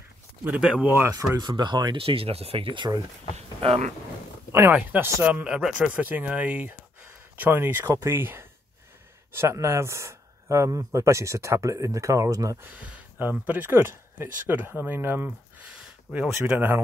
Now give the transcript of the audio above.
With a bit of wire through from behind, it's easy enough to feed it through. Anyway, that's retrofitting a Chinese copy SatNav. Well, basically it's a tablet in the car, isn't it? But it's good. It's good. I mean, obviously we don't know how long.